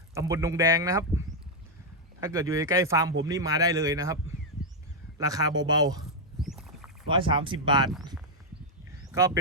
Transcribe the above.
ตำบลดงแดงนะครับ ถ้าเกิดอยู่ใกล้ๆฟาร์มผมนี่มาได้เลยนะครับ ราคาเบาๆ130 บาท ก็เป็น